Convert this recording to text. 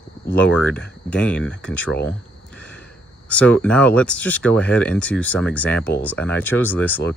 lowered gain control. So now let's just go ahead into some examples, and I chose this